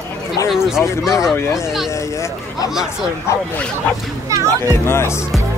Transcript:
Camaro's Oh, Camaro, yeah? Yeah. And that's Okay, nice.